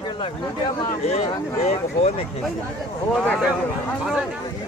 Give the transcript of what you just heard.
एक हो ने खेसी।